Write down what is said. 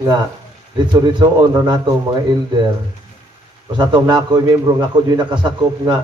Nga ditso-ditsoon ra nato mga elder. Basta atong nakoy membro nga ako jud nakasakop nga.